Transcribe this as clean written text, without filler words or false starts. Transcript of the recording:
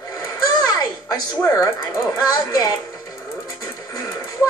Hi! I swear I... Oh. Okay.